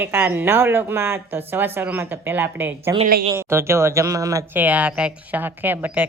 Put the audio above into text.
એક આ નવ લોકમાં. તો સવાર સવારમાં તો પહેલા આપણે જમી લઈએ. તો જો જમવામાં છે આ કંઈક શાક છે, બટેટા.